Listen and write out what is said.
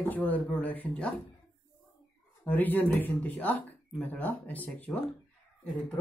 Sexual reproduction چھِ اکھ، ریجنریشن تہِ چھِ اکھ method of asexual.